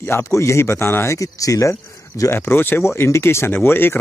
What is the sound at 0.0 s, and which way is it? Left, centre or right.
Speech, left.